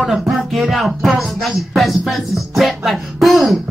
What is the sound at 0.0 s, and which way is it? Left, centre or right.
Speech, centre.